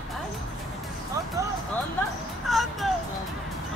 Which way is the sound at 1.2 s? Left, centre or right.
Centre.